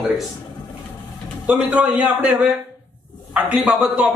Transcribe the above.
કોંગ્રેસ. તો મિત્રો, અહીંયા આપણે હવે આટલી બાબત તો.